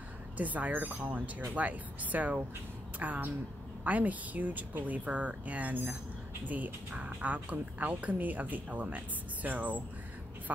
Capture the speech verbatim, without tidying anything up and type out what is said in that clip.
desire to call into your life. So um, I'm a huge believer in the uh, alchem- alchemy of the elements. So